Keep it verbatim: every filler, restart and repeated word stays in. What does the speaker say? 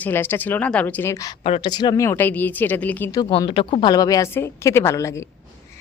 এলাচটা ছিল না, দারুচিনির পাউডারটা ছিল, আমি ওটাই দিয়েছি। এটা দিলে কিন্তু গন্ধটা খুব ভালোভাবে আসে, খেতে ভালো লাগে।